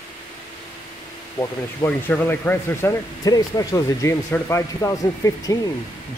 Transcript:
Welcome to Sheboygan Chevrolet Chrysler Center. Today's special is a GM certified 2015